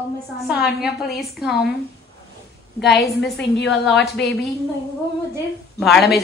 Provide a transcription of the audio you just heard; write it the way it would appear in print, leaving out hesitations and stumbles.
Sania, please come. Guys, missing you a lot, baby. नहीं, वो मुझे भाड़ में।